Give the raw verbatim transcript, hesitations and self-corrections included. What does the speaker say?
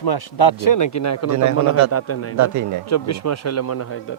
মাস দাঁতছে নাকি না এখনো তো মনে জি না, এখনো দাঁত- হয় দাঁতে নাই না? দাঁতেই নাই। চব্বিশ মাস হলে মনে হয় দাঁত।